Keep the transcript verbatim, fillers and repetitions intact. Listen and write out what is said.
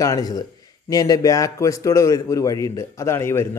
കാണിച്ചത്. ഇനി എന്റെ ബാക്ക് വശത്തൂടെ ഒരു ഒരു വഴിയുണ്ട്, അതാണ് ഈ വരുന്ന.